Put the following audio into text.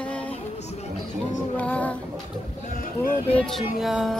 Wura, wobɛtumi.